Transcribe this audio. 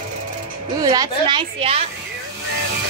Ooh, that's nice, yeah.